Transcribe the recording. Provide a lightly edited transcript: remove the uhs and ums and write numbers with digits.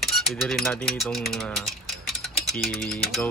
Pwede rin natin itong i-gawin.